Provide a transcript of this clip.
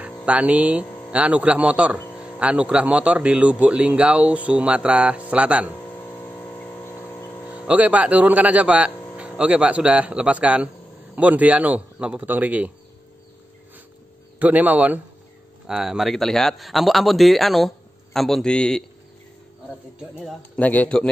Tani Anugerah Motor. Anugerah Motor di Lubuk Linggau, Sumatera Selatan. Oke Pak, turunkan aja Pak. Oke Pak, sudah lepaskan. Mun di anu, napa betong riki. Dukne mawon. Nah, mari kita lihat. Ampun, ampun di anu, ampun di Ora didokne ta. Nah, nggih, dukne.